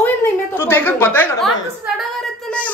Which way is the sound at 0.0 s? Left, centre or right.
Centre.